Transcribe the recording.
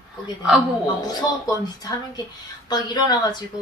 보게 돼요. 아이고. 막 무서운 건 하는 게 막 일어나가지고.